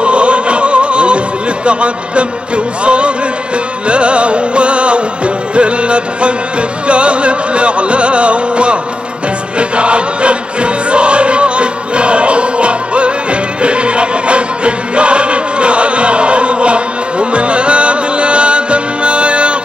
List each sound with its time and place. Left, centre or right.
0.0 s music: right